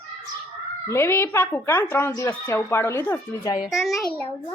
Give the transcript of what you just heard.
લેવી પાકું કાં? 3 દિવસ થયા ઉપાડો લીધો છે બીજાએ. તો નહીં લઉં.